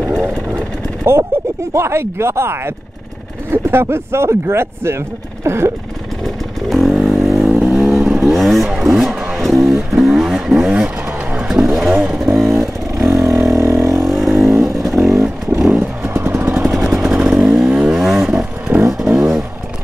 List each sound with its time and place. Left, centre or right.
1.1 s speech: right
6.2 s vehicle: centre
9.4 s guitar: centre
9.9 s vehicle: centre
16.0 s motorcycle: right
16.7 s vehicle: centre